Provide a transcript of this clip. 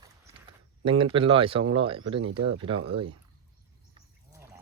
ได้เงินเป็นร้อย 200 พุ้นเด้อนี่เด้อพี่น้องเอ้ย